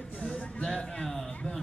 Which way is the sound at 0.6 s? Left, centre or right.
Centre.